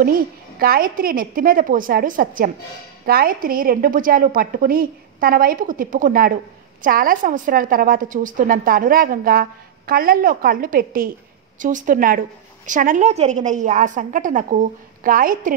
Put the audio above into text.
గాయత్రి నెత్తిమీద పోశాడు సత్యం. గాయత్రి రెండు భుజాలు పట్టుకుని తన వైపుకు తిప్పుకున్నాడు. చాలా సంవత్సరాల తర్వాత చూస్తున్నంత అనురాగంగా కళ్ళల్లో కళ్ళు పెట్టి చూస్తున్నాడు. క్షణంలో జరిగిన ఆ సంఘటనకు గాయత్రి.